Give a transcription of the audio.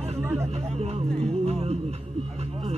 Dawo ya me.